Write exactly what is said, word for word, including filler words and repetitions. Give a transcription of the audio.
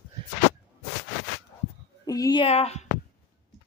Yeah.